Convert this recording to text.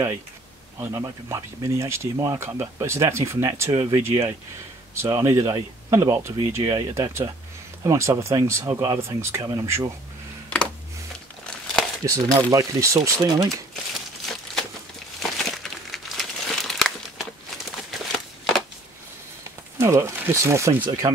I don't know, maybe it might be mini HDMI, I can't remember, but it's adapting from that to a VGA. So I needed a Thunderbolt to VGA adapter, amongst other things. I've got other things coming, I'm sure. This is another locally sourced thing, I think. Oh look, here's some more things that are coming.